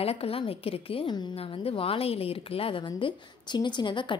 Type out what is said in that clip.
விளக்கெல்லாம் வைக்கிறதுக்கு நான் வந்து வாழை இலை இருக்குல்ல, அதை வந்து சின்ன சின்னதாக கட்